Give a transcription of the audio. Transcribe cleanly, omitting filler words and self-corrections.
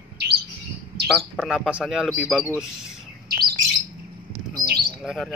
Pernapasannya lebih bagus. Lehernya.